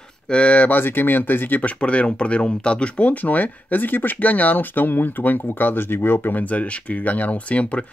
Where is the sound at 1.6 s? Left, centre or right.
Left.